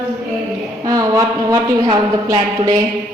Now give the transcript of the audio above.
What you have the plan today?